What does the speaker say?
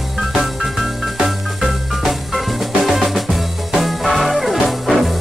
(no speech)